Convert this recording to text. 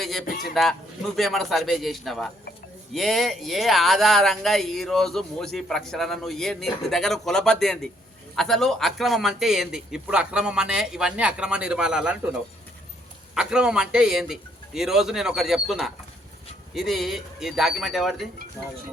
చేపించిందా? నువ్వేమన్నా సర్వే చేసినావా? ఏ ఏ ఆధారంగా ఈరోజు మూసి ప్రక్షాళన నువ్వు నీ దగ్గర కొలబద్ద ఏంది? అసలు అక్రమం అంటే ఏంది? ఇప్పుడు అక్రమం అనే ఇవన్నీ అక్రమ నిర్మాణాలు అంటున్నావు. అక్రమం అంటే ఏంది? ఈరోజు నేను ఒకటి చెప్తున్నా, ఈ డాక్యుమెంట్ ఎవరిది?